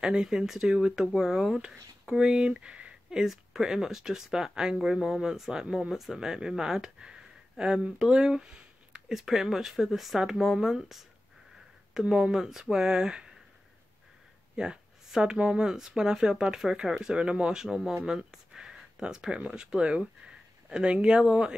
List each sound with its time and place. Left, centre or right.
0.0 s speech: centre
14.5 s speech: centre